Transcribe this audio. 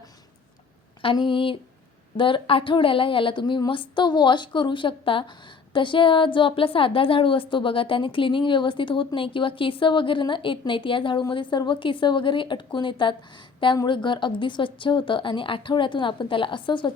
आणि दर आठवड्याला याला तुम्ही मस्त वॉश करू शकता. तसे जो आपला साधा झाडू असतो बघा, त्याने क्लिनिंग व्यवस्थित होत नाही किंवा केसं वगैरे न येत नाहीत. या झाडूमध्ये सर्व केसं वगैरे अटकून येतात, त्यामुळे घर अगदी स्वच्छ होतं आणि आठवड्यातून आपण त्याला असं स्वच्छ.